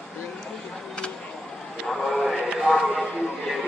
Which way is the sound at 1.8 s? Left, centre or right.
Centre.